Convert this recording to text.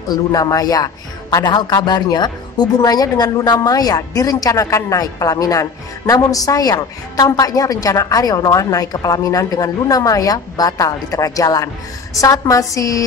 Luna Maya. Padahal kabarnya hubungannya dengan Luna Maya direncanakan naik pelaminan. Namun sayang, tampaknya rencana Ariel Noah naik ke pelaminan dengan Luna Maya batal di tengah jalan. Saat masih